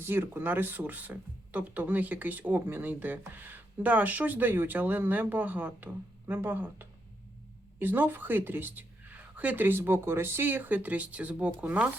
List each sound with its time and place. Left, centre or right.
0.0 s speech: right